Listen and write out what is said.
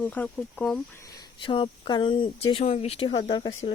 সংখ্যা খুব কম সব, কারণ যে সময় বৃষ্টি হওয়ার দরকার ছিল।